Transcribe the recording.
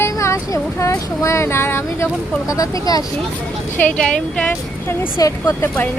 টাইমে আসে, ওঠার সময় হয় না। আর আমি যখন কলকাতা থেকে আসি সেই টাইমটা আমি সেট করতে পারি না।